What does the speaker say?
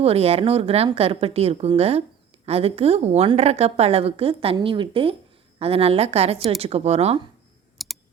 ஒரு 200 கிராம் கருப்பட்டி இருக்குங்க. அதுக்கு 1.5 கப் அளவுக்கு தண்ணி விட்டு அதை நல்லா கரைச்சி வச்சுக்க போகிறோம்.